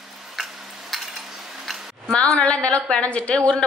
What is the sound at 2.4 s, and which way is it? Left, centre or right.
A woman's voice, left.